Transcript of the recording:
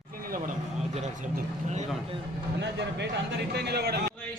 ఇట్లే నిలబడమ్మా, జర శబ్దం. అన్న, జర బయట అందరు ఇట్లే నిలబడాలి.